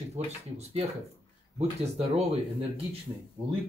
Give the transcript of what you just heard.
Творческих успехов. Будьте здоровы, энергичны, улыбки.